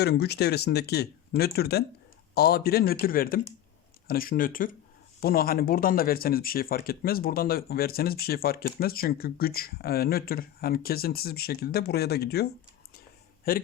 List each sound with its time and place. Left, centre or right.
0.0 s speech: left
13.5 s speech: left